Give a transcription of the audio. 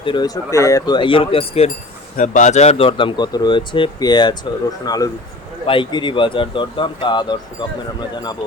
রয়েছে। তো এই আজকের বাজার দরদাম কত রয়েছে, পেঁয়াজ, রসুন, আলুর পাইকারি বাজার দরদাম, তা দর্শক আপনারা আমরা জানাবো।